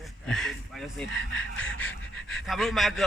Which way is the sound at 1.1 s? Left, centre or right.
Left.